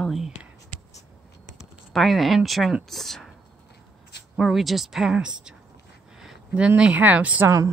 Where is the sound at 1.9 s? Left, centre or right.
Centre.